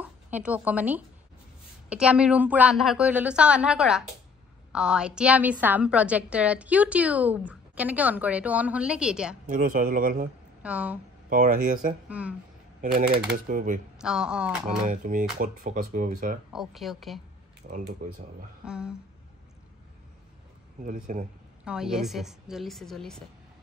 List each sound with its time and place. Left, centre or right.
0.0 s a woman's voice: centre
9.5 s speech: right
10.6 s speech: centre
11.2 s speech: right
12.1 s a woman's voice: centre
12.8 s speech: right
13.9 s a woman's voice: centre
14.9 s speech: right
16.5 s a woman's voice: centre
17.6 s speech: right
18.7 s a woman's voice: centre
20.8 s speech: right
21.6 s a woman's voice: centre